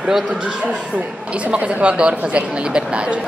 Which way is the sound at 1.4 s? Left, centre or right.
Right.